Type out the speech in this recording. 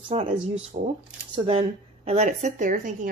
It's not as useful. So then I let it sit there thinking